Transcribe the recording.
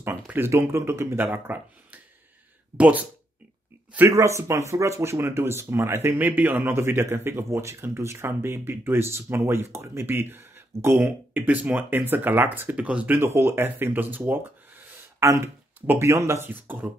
Please don't give me that crap. But figure out Superman, figure out what you want to do with Superman. I think maybe on another video I can think of what you can do is try and maybe do a Superman where you've got to maybe go a bit more intergalactic, because doing the whole Earth thing doesn't work. But beyond that, you've got to